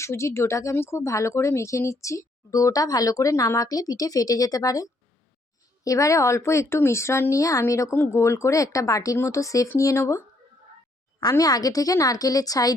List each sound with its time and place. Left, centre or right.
0.0 s a woman's voice: left
5.8 s a woman's voice: left
7.9 s speech: left
9.1 s speech: left
11.3 s a woman's voice: left